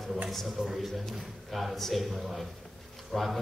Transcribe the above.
For one simple reason: God had saved my life. Rockland.